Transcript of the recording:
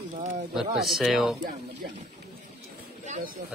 Bel Perseo.